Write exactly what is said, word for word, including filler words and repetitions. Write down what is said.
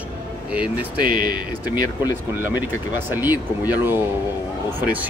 En este, este miércoles con el América, que va a salir, como ya lo ofreció.